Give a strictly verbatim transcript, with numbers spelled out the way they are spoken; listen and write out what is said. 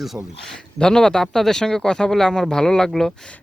ধন্যবাদ, আপনাদের সঙ্গে কথা বলে আমার ভালো লাগলো।